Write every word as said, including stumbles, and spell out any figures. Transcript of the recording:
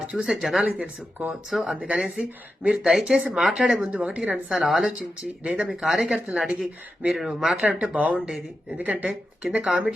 చూసే జనాలకు తెలుసు. సో అందుకనేసి మీరు దయచేసి మాట్లాడే ముందు ఒకటికి రెండు సార్లు ఆలోచించి, లేదా మీ కార్యకర్తలను అడిగి మీరు మాట్లాడుంటే బాగుండేది. ఎందుకంటే కింద కామెంట్.